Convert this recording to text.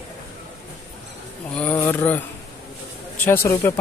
और 600 रुपये।